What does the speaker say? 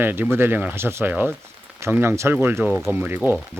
리모델링을 하셨어요. 경량 철골조 건물이고.